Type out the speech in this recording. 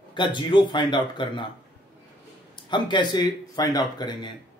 का zero find out करना हम कैसे फाइंड आउट करेंगे?